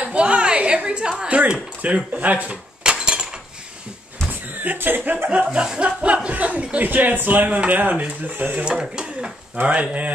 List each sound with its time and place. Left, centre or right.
0.0 s a sound: centre
1.5 s speech: right
2.8 s cutlery: centre
4.6 s speech: right